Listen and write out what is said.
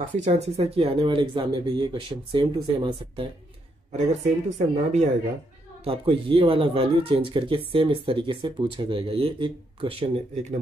काफ़ी चांसेस है कि आने वाले एग्जाम में भी ये question same to same आ सकता है, और अगर same to same ना भी आएगा तो आपको ये वाला वैल्यू चेंज करके सेम इस तरीके से पूछा जाएगा। ये एक क्वेश्चन एक नंबर।